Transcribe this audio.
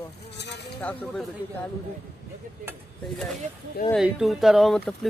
સાફ સફાઈ બધી ચાલુ છે, થઈ જાય. ઈટું ઉતારવામાં તકલીફ.